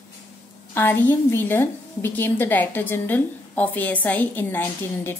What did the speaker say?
R.E.M. Wheeler became the Director General of ASI in 1900.